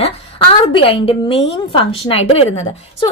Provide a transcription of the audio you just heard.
RBIന്റെ main function ആയിട്ട് വരുന്നത്. So